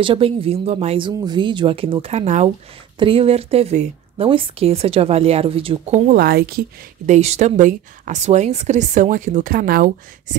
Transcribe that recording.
Seja bem-vindo a mais um vídeo aqui no canal Thriller TV. Não esqueça de avaliar o vídeo com o like e deixe também a sua inscrição aqui no canal se